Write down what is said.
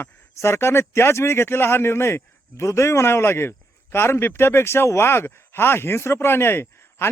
सरकारने त्याच वेळी घेतलेला हा निर्णय दुर्दैवी म्हणावा लागेल, कारण बिबट्यापेक्षा वाघ हा हिंस्र प्राणी आहे. आणि